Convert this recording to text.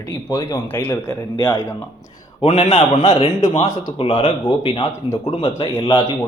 இப்போதைக்கு அவங்க கையில் இருக்க ரெண்டே ஆயுதம் தான். ஒன்று என்ன அப்படின்னா, 2 மாதத்துக்குள்ளார கோபிநாத் இந்த குடும்பத்தில் எல்லாத்தையும்.